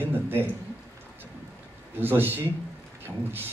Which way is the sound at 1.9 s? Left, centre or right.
Right.